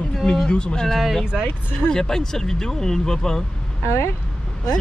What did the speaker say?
Toutes mes vidéos sur ma chaîne secondaire. Exact. Il n'y a pas une seule vidéo où on ne voit pas. Hein. Ah ouais? Ouais.